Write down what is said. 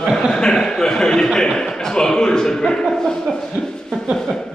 Well, yeah, that's why I called it so quick.